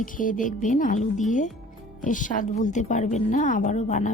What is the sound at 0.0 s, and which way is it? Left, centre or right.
A woman's voice, left.